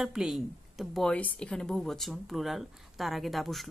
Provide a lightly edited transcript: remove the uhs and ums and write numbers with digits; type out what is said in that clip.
Are playing, তো boys এখানে বহুবচন, প্লুরাল, তার আগে দা বসলো।